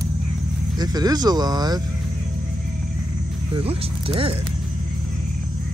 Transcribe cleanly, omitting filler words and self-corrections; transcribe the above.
If it is alive, but it looks dead.